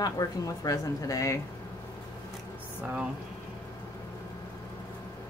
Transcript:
Not working with resin today, so.